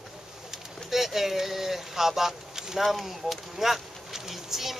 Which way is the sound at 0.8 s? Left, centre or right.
Centre.